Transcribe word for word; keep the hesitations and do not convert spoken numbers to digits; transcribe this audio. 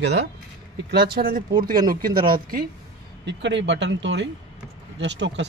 కదా, ఈ క్లచ్ అనేది పూర్తిగా నొక్కిన తర్వాతకి ఇక్కడ ఈ బటన్తోని జస్ట్ ఒక్కసారి.